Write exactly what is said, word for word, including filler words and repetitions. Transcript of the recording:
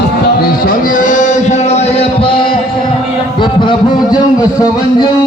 శ్రీ స్వామి శరణమయ్యప్ప. విప్రపూజ్యం విశ్వవంద్యం.